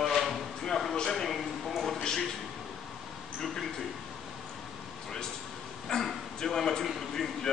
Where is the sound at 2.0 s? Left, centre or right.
Centre.